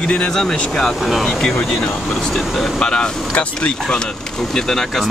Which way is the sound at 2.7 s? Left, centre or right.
Centre.